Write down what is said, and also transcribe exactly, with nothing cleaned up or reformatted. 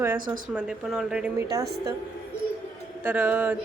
सोया सॉसमध्ये पण ऑलरेडी मीठ असतं. तर.